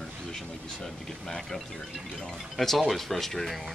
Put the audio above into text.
In a position, like you said, to get Mac up there if you can get on. It's always frustrating when